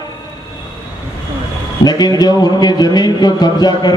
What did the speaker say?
लेकिन जो उनके जमीन को कब्जा कर।